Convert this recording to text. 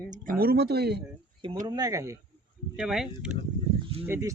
हे मुरुमच होय. हे मुरुम नाही का हे? ते भाई ते.